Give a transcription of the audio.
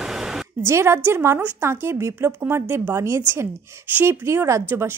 যে রাজ্যের মানুষ তাকে বিপ্লব কুমার দেব বানিয়েছেন, সেই প্রিয় রাজ্যবাসী।